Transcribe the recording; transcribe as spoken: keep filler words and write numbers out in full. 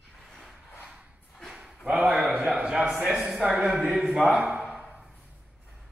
Vai lá, galera, já, já acessa o Instagram deles lá.